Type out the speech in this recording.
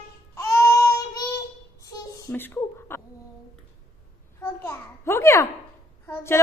A B C. Mishku हो गया। हो गया। चलो।